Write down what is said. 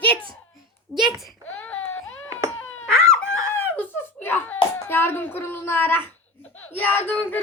Git. Git. Ana, bu susmuyor. Yardım kurulunu ara. Yardım.